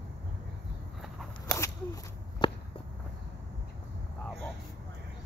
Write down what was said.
Foul ball.